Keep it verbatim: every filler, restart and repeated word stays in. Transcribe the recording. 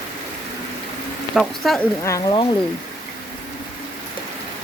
ตกซะอึ่งอ่างร้องเลย